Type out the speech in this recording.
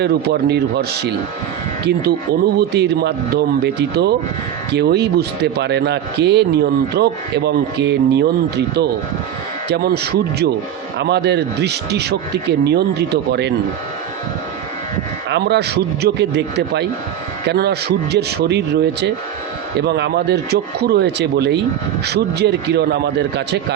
উপর নির্ভরশীল, কিন্তু অনুভূতির মাধ্যম ব্যতীত কেউই বুঝতে পারে না কে নিয়ন্ত্রক এবং কে নিয়ন্ত্রিত। যেমন সূর্য আমাদের দৃষ্টিশক্তিকে নিয়ন্ত্রিত করেন। আমরা সূর্যকে দেখতে পাই, কেননা সূর্যের শরীর রয়েছে এবং আমাদের চক্ষু রয়েছে বলেই সূর্যের কিরণ আমাদের কাছে।